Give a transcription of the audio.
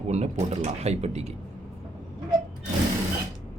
ஒன்று போட்டுடலாம் ஹைப்பட்டிக்கு.